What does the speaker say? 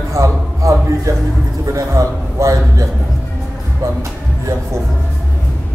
Xaal bi jeex, ñu dugg ci beneen xaal, waaye du jeex moom. Kon yem foofu.